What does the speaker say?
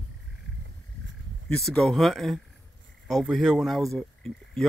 Used to go hunting over here when I was a young.